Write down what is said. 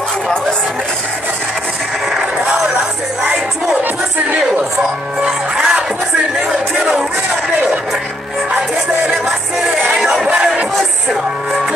Pussy nigga. I lost his life to a pussy nigga. How pussy nigga kill a real nigga? I guess that in my city ain't nobody pussy.